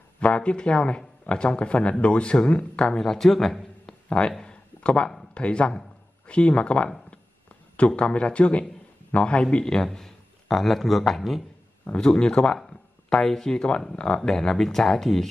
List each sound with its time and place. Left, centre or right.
0.2 s speech: left
3.0 s a man's voice: centre
4.5 s a sound: left
5.3 s speech: left
9.8 s speech: centre
11.8 s speech: centre
14.3 s speech: centre